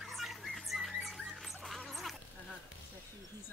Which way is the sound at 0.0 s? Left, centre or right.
Centre.